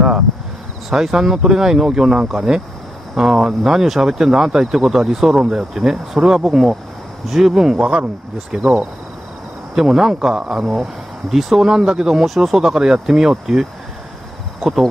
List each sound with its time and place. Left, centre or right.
0.8 s speech: centre
7.8 s speech: right
8.5 s speech: centre